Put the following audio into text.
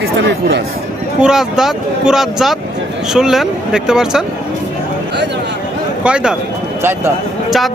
কুরাস দাঁত, কুরাস জাত শুনলেন, দেখতে পাচ্ছেন। কয় দাঁত? চার দাঁত। চার।